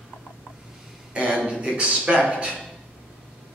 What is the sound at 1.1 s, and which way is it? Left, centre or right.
Speech, right.